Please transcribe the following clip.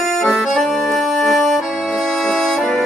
(no speech)